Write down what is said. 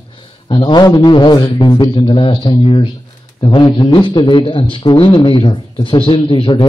And all the new houses that have been built in the last 10 years, they've only to lift the lid and screw in a meter. The facilities are there.